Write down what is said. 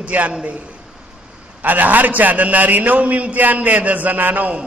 امتحان دی، د هر چا، د نارینه هم امتحان دی، د زنانو.